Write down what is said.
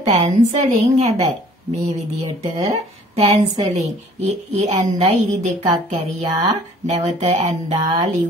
පැන්සලෙන් හැබැයි මේ විදියට පැන්සලෙන් ඇඳා ඉරි දෙකක් ඇරියා, නැවත ඇඳා.